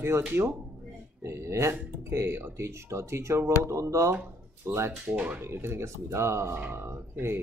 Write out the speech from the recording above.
되었지요? 네. 오케이. The teacher wrote on the blackboard. 이렇게 생겼습니다. 오케이.